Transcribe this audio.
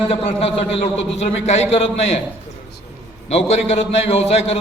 प्रश्नासाठी लढतो, दुसरं मी काही करत नाही आहे. नोकरी करत नाही, व्यवसाय करत.